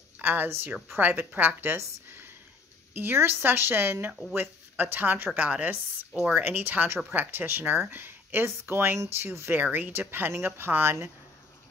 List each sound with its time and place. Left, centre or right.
0.2 s speech: right
1.8 s a sound: right
2.9 s speech: right
4.1 s speech: centre
4.4 s speech: right
9.6 s speech: right